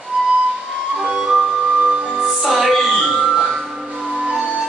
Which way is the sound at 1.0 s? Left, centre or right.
Centre.